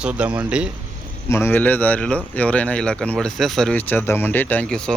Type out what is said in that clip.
చూద్దామండి. మనం వెళ్ళే దారిలో ఎవరైనా ఇలా కనబడిస్తే సర్వీస్ చేద్దామండి. Thank you so.